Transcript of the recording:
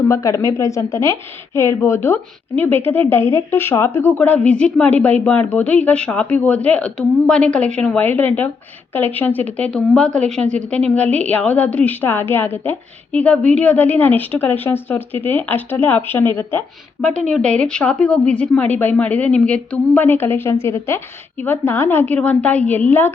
ತುಂಬ ಕಡಿಮೆ ಪ್ರೈಸ್ ಅಂತಲೇ ಹೇಳ್ಬೋದು. ನೀವು ಬೇಕಾದರೆ ಡೈರೆಕ್ಟ್ ಶಾಪಿಗೂ ಕೂಡ ವಿಸಿಟ್ ಮಾಡಿ ಬೈ ಮಾಡ್ಬೋದು. ಈಗ ಶಾಪಿಗೆ ಹೋದರೆ ತುಂಬಾ collection, wide range of collections ಇರುತ್ತೆ, ತುಂಬ ಕಲೆಕ್ಷನ್ಸ್ ಇರುತ್ತೆ. ನಿಮ್ಗೆ ಅಲ್ಲಿ ಯಾವುದಾದ್ರೂ ಇಷ್ಟ ಆಗೇ ಆಗುತ್ತೆ. ಈಗ ವಿಡಿಯೋದಲ್ಲಿ ನಾನು ಎಷ್ಟು ಕಲೆಕ್ಷನ್ಸ್ ತೋರಿಸ್ತಿದ್ದೀನಿ ಅಷ್ಟರಲ್ಲೇ ಆಪ್ಷನ್ ಇರುತ್ತೆ. ಬಟ್ ನೀವು ಡೈರೆಕ್ಟ್ ಶಾಪಿಗೆ ಹೋಗಿ ವಿಸಿಟ್ ಮಾಡಿ ಬೈ ಮಾಡಿದರೆ ನಿಮಗೆ ತುಂಬಾ ಕಲೆಕ್ಷನ್ಸ್ ಇರುತ್ತೆ. ಇವತ್ತು ನಾನು ಹಾಕಿರುವಂಥ ಎಲ್ಲ.